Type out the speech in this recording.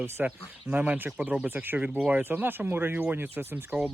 Все в найменших подробицях, що відбувається в нашому регіоні, це Сумська область.